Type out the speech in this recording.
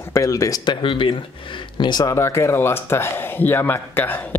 Pelti sitten hyvin, niin saadaan kerralla sitä jämäkkä.